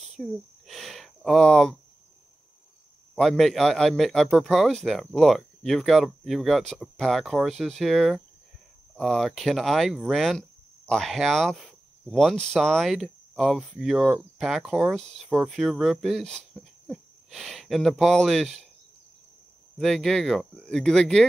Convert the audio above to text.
I propose them. Look, you've got pack horses here. Can I rent a half, one side of your pack horse for a few rupees? And Nepalis, they giggle. They